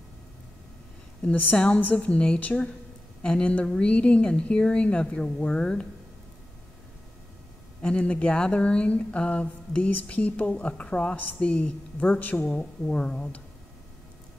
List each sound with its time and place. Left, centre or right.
1.3 s a woman's voice: left
7.8 s speech: centre
12.8 s a woman's voice: centre